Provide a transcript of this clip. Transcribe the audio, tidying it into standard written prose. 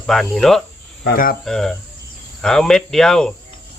บ้านนี้เนาะ ครับ ครับ เออเอาเม็ดเดียว